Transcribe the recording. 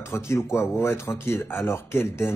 Tranquille ou quoi? Ouais, tranquille. Alors, quel dingue.